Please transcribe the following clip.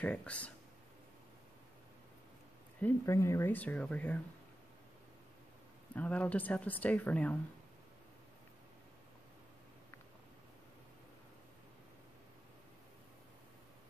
Tricks. I didn't bring an eraser over here. Now that'll just have to stay for now.